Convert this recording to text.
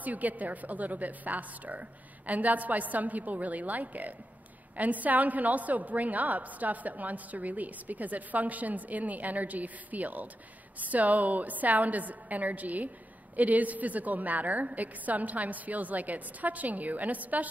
You get there a little bit faster. And that's why some people really like it. And sound can also bring up stuff that wants to release because it functions in the energy field. So sound is energy. It is physical matter. It sometimes feels like it's touching you, and especially